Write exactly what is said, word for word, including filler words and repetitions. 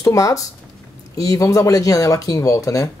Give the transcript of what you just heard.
Acostumados. E vamos dar uma olhadinha nela aqui em volta, né?